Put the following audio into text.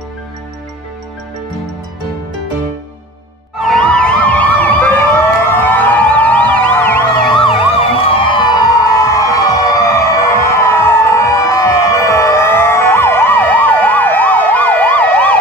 (no speech)